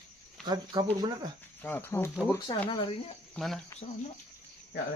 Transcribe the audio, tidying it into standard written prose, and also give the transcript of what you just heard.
Kabur bener dah. Kabur ke sana larinya. Mana? Sana. Ya.